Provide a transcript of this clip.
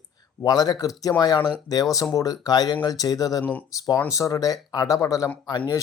വളരെ കൃത്യമായാണ് ദേവസ്വം ബോർഡ് കാര്യങ്ങൾ ചെയ്തതെന്നും സ്പോൺസറുടെ അടപടലം.